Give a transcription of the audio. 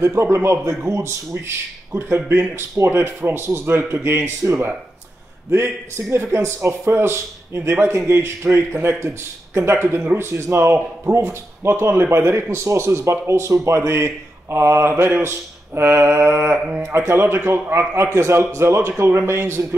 The problem of the goods which could have been exported from Suzdal to gain silver. The significance of furs in the Viking Age trade conducted in Rus is now proved not only by the written sources but also by the various archaeological remains,